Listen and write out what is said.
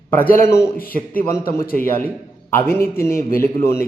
ప్రజలను శక్తివంతము చేయాలి, అవినీతిని వెలుగులోని.